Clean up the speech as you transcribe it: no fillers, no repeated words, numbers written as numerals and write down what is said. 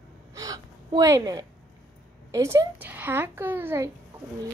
Wait a minute. Isn't hackers like